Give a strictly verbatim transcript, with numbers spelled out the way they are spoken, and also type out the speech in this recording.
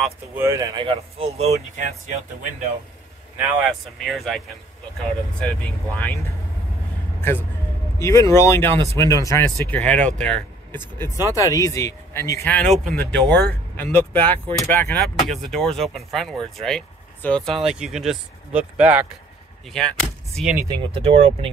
Off the wood, and I got a full load and you can't see out the window. Now I have some mirrors I can look out of instead of being blind. Because even rolling down this window and trying to stick your head out there, it's, it's not that easy. And you can't open the door and look back where you're backing up because the door's open frontwards, right? So it's not like you can just look back. You can't see anything with the door opening.